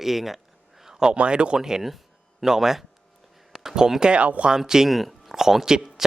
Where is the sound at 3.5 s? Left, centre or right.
Centre.